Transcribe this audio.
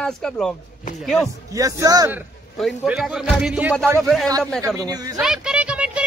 आज का ब्लॉग। क्यों? Yes sir. तो इनको क्या करना है अभी तुम बता दो, फिर एंड अप मैं कर दूंगा। लाइक करें, कमेंट करें।